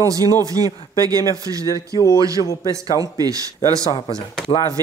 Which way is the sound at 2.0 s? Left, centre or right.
Left.